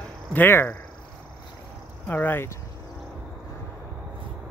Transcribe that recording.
There. All right.